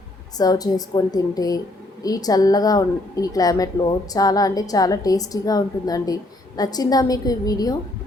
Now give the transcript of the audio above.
Serve చేసుకొని తింటే ఈ చల్లగా ఈ క్లైమేట్లో చాలా అంటే చాలా టేస్టీగా ఉంటుందండి. నచ్చిందా మీకు ఈ వీడియో?